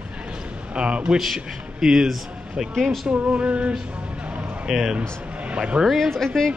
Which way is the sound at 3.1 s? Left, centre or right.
Right.